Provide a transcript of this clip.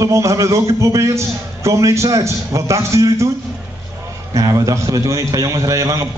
Man hebben het ook geprobeerd, kwam niks uit. Wat dachten jullie toen? Nou, wat dachten we toen? Die twee jongens reden lang op.